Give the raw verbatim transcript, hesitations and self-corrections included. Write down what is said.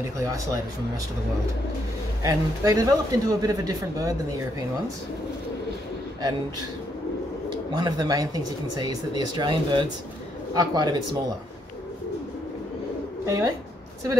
Genetically isolated from the rest of the world. And they developed into a bit of a different bird than the European ones. And one of the main things you can see is that the Australian birds are quite a bit smaller. Anyway, it's a bit